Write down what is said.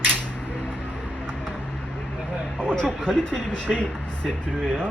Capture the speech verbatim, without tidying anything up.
Ama çok kaliteli bir şey hissettiriyor ya.